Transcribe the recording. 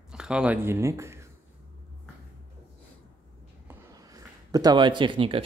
Холодильник. Бытовая техника.